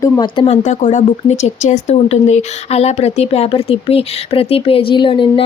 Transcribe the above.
మొత్తం అంతా కూడా బుక్ని చెక్ చేస్తూ ఉంటుంది. అలా ప్రతి పేపర్ తిప్పి ప్రతి పేజీలో నిన్న.